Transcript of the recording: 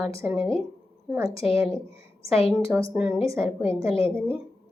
Dots అనేవి mark చేయాలి. సైడ్ని చూస్తున్నానండి సరిపోయిద్దా లేదని.